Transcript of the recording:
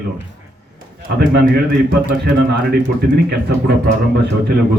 ಅದಕ್ಕೆ ನಾನು ಹೇಳಿದೆ, 20 ಲಕ್ಷ ನಾನು ಆಲ್ರೆಡಿ ಕೊಟ್ಟಿದ್ದೀನಿ, ಕೆಲಸ ಕೂಡ ಪ್ರಾರಂಭ ಶೌಚಾಲಯ.